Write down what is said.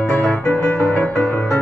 (no speech)